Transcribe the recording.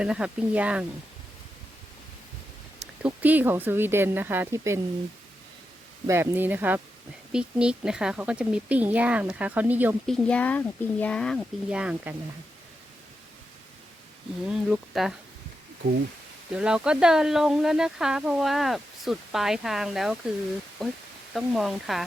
นะคะ ปิ้งย่าง ทุกที่ของสวีเดนนะคะที่เป็นแบบนี้นะคะปิกนิกนะคะเขาก็จะมีปิ้งย่างนะคะเขานิยมปิ้งย่าง ปิ้งย่าง ปิ้งย่างกันนะคะ Lukta. God. เดี๋ยวเราก็เดินลงแล้วนะคะ เพราะว่าสุดปลายทางแล้วคือโอ๊ยต้องมองทาง